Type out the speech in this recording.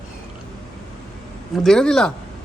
मग दे ना तिला.